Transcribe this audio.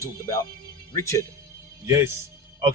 Talk about Richard. Yes.